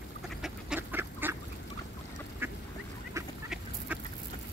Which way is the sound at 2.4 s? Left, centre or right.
Centre.